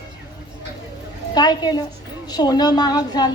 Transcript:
काय केलं? सोनं महाग झालं.